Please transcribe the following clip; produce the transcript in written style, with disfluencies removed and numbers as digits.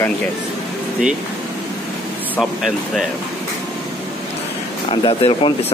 Guys, di Stop and Drive. Anda telepon bisa.